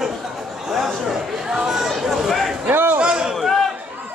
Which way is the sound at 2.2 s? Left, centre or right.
Centre.